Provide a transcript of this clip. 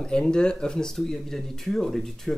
Am Ende öffnest du ihr wieder die Tür oder die Tür.